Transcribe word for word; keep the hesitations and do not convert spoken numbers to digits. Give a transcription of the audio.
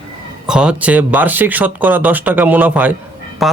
খ হচ্ছে বার্ষিক শতকরা দশ টাকা মুনাফায়।